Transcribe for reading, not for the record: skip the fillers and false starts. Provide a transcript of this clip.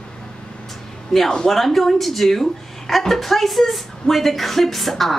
Now, what I'm going to do at the places where the clips are,